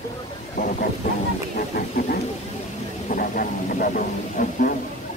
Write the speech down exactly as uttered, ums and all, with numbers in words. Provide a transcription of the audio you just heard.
Dari kostum putih putih, sedangkan Medading F C.